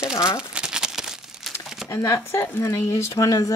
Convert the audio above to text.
It off. And that's it. And then I used one of